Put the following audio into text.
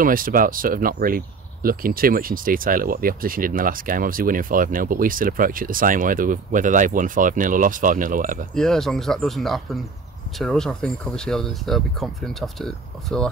Almost about sort of not really looking too much into detail at what the opposition did in the last game, obviously winning 5-0, but we still approach it the same way, whether they've won 5-0 or lost 5-0 or whatever. Yeah, as long as that doesn't happen to us, I think obviously they'll be confident after the last.